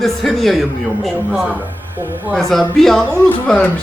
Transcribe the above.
De seni yayınlıyormuşum Oha. Mesela. Oha. Mesela bir an unutuvermiş.